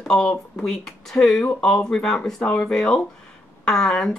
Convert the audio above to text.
Of week 2 of Revamp Restyle Reveal, and